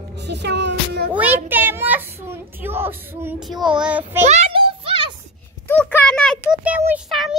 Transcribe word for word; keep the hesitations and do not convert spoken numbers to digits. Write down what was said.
Și seamănă. Uite, mă, sunt eu, sunt eu. Bă, nu faci! Tu, canai, tu te uiți la